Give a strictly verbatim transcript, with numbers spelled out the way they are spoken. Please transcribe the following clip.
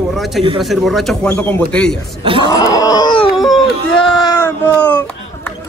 Borracha y otra ser borracho jugando con botellas. ¡Oh, ¡tiempo!